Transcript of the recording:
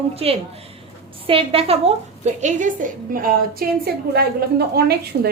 Chain set দেখাবো। তো এই যে চেন সেটগুলো, এগুলো কিন্তু অনেক সুন্দর।